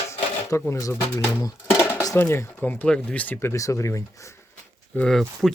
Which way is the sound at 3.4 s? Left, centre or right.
Left.